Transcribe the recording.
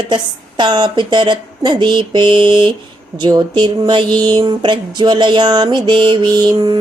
स्थापितरत्नदीपे ज्योतिर्मयीं प्रज्वलयामि देवीम्।